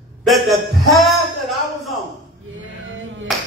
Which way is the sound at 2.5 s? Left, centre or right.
Right.